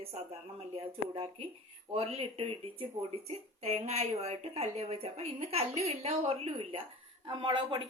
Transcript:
സാധാരണ മല്ലി അത് ചൂടാക്കി ഉരലിട്ട് ഇടിച്ച് പൊടിച്ച് തേങ്ങായുമായിട്ട് കല്ല് വെച്ച്. അപ്പം ഇന്ന് കല്ലും ഇല്ല ഉരലും ഇല്ല. മുളക് പൊടി.